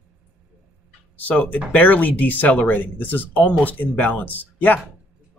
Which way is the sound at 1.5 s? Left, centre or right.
Left.